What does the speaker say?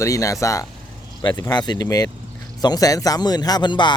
ตารี่นาซา85เซนติเมตร235,000 บาท.